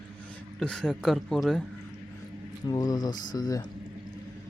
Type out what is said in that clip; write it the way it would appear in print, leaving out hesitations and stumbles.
একটু সেকার পরে বোঝা যাচ্ছে যে।